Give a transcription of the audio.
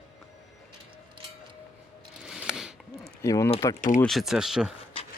І воно так вийде, що.